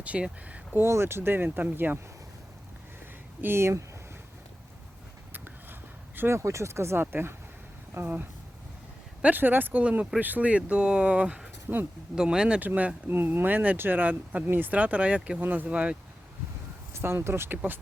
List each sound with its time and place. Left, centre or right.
0.0 s speech: centre
0.9 s speech: right
3.4 s speech: right
6.1 s speech: right; by 16.0 s centre
16.9 s speech: right